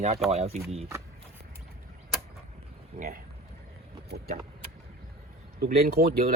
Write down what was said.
หน้าจอ LCD ไง โคตรจัด ลูกเล่นโคตรเยอะเลย